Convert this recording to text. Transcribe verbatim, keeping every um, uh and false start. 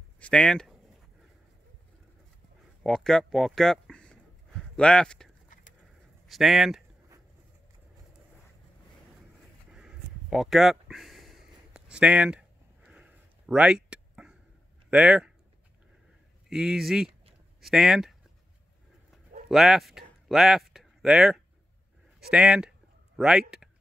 Stand. Walk up, walk up. Left. Stand. Walk up. Stand. Right. There. Easy. Stand. Left, left, there. Stand. Right.